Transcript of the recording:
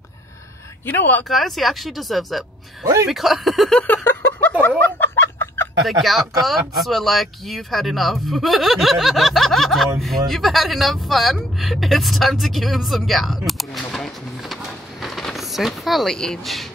You know what, guys? He actually deserves it. Wait. Because the gout gods were like, you've had enough. You've had enough fun. It's time to give him some gout. So far, Age.